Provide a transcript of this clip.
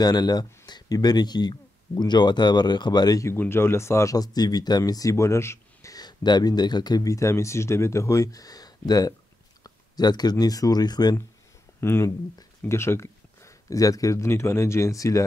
دانە لە بیبەرێکی گونجاو، واتە بە قەبارەیەکی گونجاو 60% ڤیتامین سی بۆ لەش دابین دەکات، کە ڤیتامین سیش دەبێتە هۆی زیادکردنی سوڕی خوێن، گەشە زیادکردنی توانای جنسی لە.